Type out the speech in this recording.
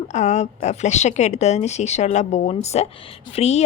ഫ്ലഷൊക്കെ എടുത്തതിന് ശേഷമുള്ള bones free.